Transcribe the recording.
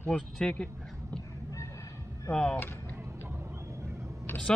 Was the ticket. The